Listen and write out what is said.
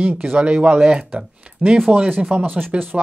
Links, olha aí o alerta. Nem forneça informações pessoais.